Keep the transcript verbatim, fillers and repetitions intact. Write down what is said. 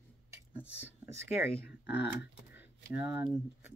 That's, that's scary. Uh, you know, and